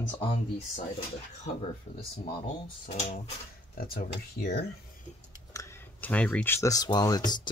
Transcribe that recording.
It's on the side of the cover for this model, so that's over here. Can I reach this while it's